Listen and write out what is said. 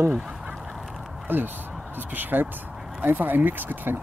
Alles. Das beschreibt einfach ein Mixgetränk.